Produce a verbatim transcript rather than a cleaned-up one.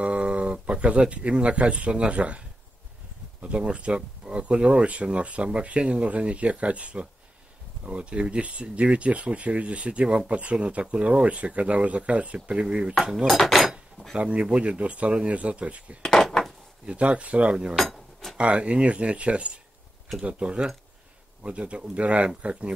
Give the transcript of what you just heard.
Показать именно качество ножа. Потому что окулировочный нож, там вообще не нужно никакие качества. Вот. И в десяти, девяти случаев из десяти вам подсунут окулировочный, когда вы закажете прививочный нож, там не будет двусторонней заточки. Итак, сравниваем. А, и нижняя часть, это тоже. Вот это убираем как-нибудь.